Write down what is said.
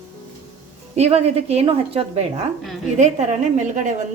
ಇವಾಗ ಇದಕ್ಕೆ ಏನು ಹಚ್ಚೋದು ಬೇಡ, ಇದೇ ಥರನೇ ಮೇಲ್ಗಡೆ ಒಂದು.